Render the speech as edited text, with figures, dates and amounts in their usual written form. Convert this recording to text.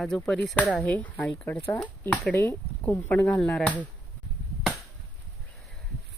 हा जो परिसर आहे हा इकडचा, इकडे कुंपण घालणार आहे.